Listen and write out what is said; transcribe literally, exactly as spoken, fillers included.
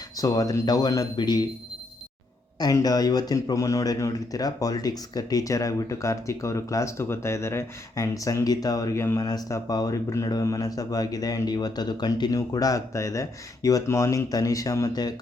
So ಅದನ್ನು ಡವ್ ಅನ್ನೋದು ಬಿಡಿ. ಆ್ಯಂಡ್ ಇವತ್ತಿನ ಪ್ರೊಮೋ ನೋಡಿ ನೋಡಿರ್ತೀರ, ಪಾಲಿಟಿಕ್ಸ್ ಟೀಚರ್ ಆಗಿಬಿಟ್ಟು ಕಾರ್ತಿಕ್ ಅವರು ಕ್ಲಾಸ್ ತಗೋತಾ ಇದ್ದಾರೆ. ಆ್ಯಂಡ್ ಸಂಗೀತ ಅವರಿಗೆ ಮನಸ್ತಾಪ, ಅವರಿಬ್ಬರ ನಡುವೆ ಮನಸ್ತಾಪ ಆಗಿದೆ. ಆ್ಯಂಡ್ ಇವತ್ತು ಅದು ಕಂಟಿನ್ಯೂ ಕೂಡ ಆಗ್ತಾ ಇದೆ. ಇವತ್ತು ಮಾರ್ನಿಂಗ್ ತನಿಷಾ ಮತ್ತು.